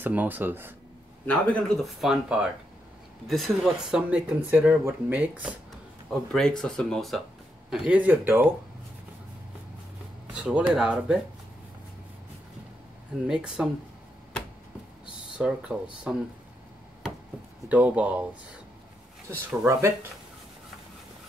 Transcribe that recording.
Samosas. Now we're going to do the fun part. This is what some may consider what makes or breaks a samosa. Now here's your dough. Just roll it out a bit and make some circles, some dough balls. Just rub it.